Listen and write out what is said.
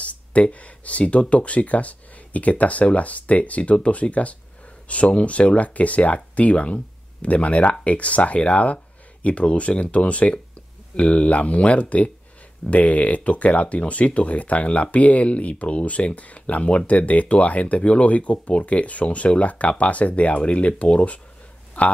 T citotóxicas, y que estas células T citotóxicas son células que se activan de manera exagerada y producen entonces la muerte de estos queratinocitos que están en la piel y producen la muerte de estos agentes biológicos porque son células capaces de abrirle poros a